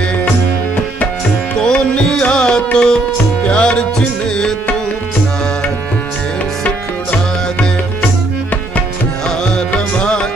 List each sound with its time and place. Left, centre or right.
1.6 s music: centre